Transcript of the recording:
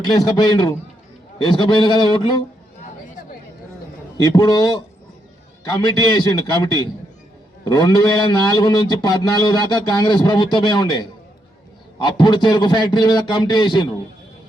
ఓట్లు వేసుకపోయిండ్రు, వేసుకపోయిండ్రు కదా ఓట్లు. ఇప్పుడు కమిటీ వేసిండు. కమిటీ 2004 నుంచి 14 దాకా కాంగ్రెస్ ప్రభుత్వమే ఉండే. అప్పుడు చెరుకు ఫ్యాక్టరీ మీద కమిటీ వేసిండ్రు.